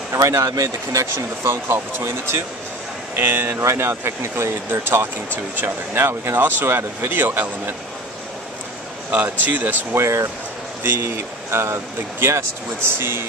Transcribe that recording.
And right now I've made the connection of the phone call between the two, and right now technically they're talking to each other. Now we can also add a video element to this where the guest would see.